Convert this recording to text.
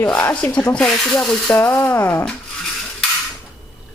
열심히 자동차를 수리하고 있어요.